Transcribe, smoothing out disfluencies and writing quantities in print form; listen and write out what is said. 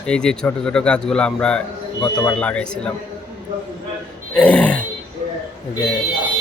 এই যে ছোট ছোট গাছগুলো আমরা গতবার লাগাইছিলাম, যে।